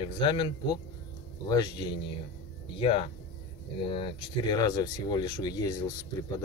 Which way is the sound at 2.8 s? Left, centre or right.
Left.